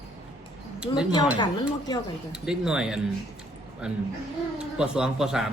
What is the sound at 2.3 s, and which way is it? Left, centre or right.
Speech, centre.